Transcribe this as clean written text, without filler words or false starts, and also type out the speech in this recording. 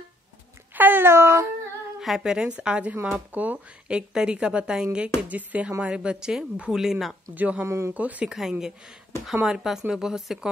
Hello hi parents, आज हम आपको एक तरीका बताएंगे कि जिससे हमारे बच्चे भूले ना, जो हम उनको सिखाएंगे। हमारे पास में बहुत से।